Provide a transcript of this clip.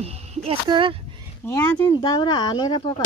यस्तो यहाँ चाहिँ दाउरा हालेर पकायो।